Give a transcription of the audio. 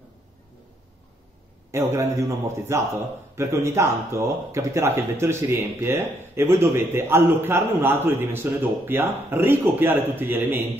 È O grande di 1 ammortizzato, perché ogni tanto capiterà che il vettore si riempie e voi dovete allocarne un altro di dimensione doppia, ricopiare tutti gli elementi.